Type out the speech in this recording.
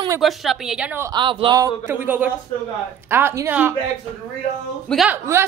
We went grocery shopping yet. Y'all know our vlog. So we go grocery. I still got 2 bags of Doritos. We got.